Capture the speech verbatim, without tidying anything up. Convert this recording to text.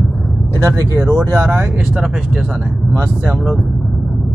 इधर देखिए रोड जा रहा है, इस तरफ स्टेशन है। मस्त से हम लोग।